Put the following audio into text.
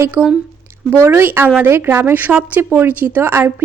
আলাইকুম। বরই আমাদের গ্রামের সবচেয়ে পরিচিত আর।